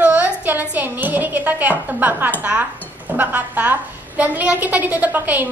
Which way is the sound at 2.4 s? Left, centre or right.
Centre.